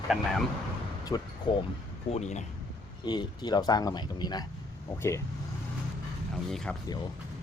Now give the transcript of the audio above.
กันน้ำ ชุดโคมคู่นี้นะ ที่เราสร้างมาใหม่ตรงนี้นะ โอเค เอางี้ครับ เดี๋ยว